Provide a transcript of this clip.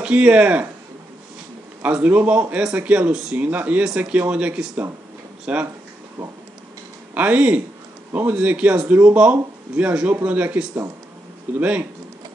Aqui é Asdrúbal, essa aqui é Lucinda e esse aqui é onde é que estão, certo? Bom, aí, vamos dizer que Asdrúbal viajou para onde é que estão, tudo bem?